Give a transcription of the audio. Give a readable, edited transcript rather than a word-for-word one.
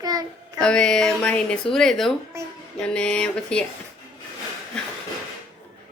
હવે માહીને સુવરાઈ દઉં અને પછી.